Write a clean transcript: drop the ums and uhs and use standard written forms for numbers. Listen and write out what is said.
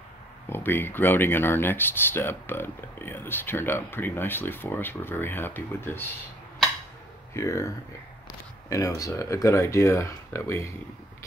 We'll be grouting in our next step, but yeah, this turned out pretty nicely for us. We're very happy with this here. And it was a good idea that we